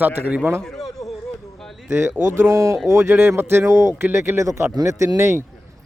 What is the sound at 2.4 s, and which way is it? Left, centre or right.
Speech, right.